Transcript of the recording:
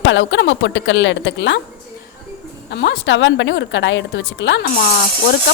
அளவுக்கு நம்ம பொட்டுக்கடலை எடுத்துக்கலாம். நம்ம ஸ்டவ் ஆன் பண்ணி ஒரு கடாய் எடுத்து வச்சுக்கலாம். நம்ம ஒரு கப்.